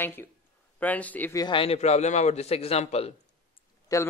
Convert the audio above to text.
Thank you. Friends, if you have any problem about this example, tell me.